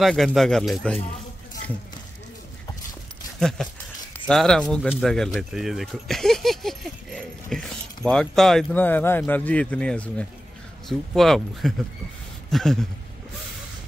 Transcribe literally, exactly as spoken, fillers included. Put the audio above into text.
गंदा कर लेता है ये, सारा मुंह गंदा कर लेता है। ये देखो भागता इतना है ना, एनर्जी इतनी है इसमें, सुपर।